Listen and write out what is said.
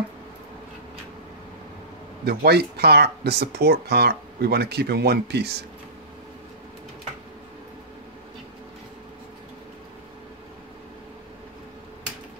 The white part, the support part, we want to keep in one piece.